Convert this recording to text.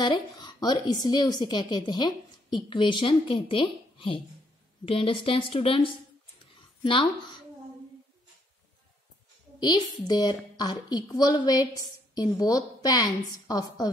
सारे, और इसलिए उसे क्या कहते हैं? इक्वेशन कहते हैं। Do understand, students? Now, if there are equal weights in both pans of a